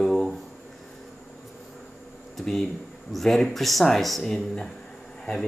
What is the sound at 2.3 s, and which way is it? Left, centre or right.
A man's voice, centre.